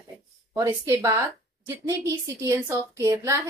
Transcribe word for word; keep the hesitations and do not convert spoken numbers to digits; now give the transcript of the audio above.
है। और इसके बाद जितने भी सिटीजन्स ऑफ केरला।